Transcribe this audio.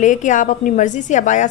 लेके आप अपनी मर्ज़ी से अबाया।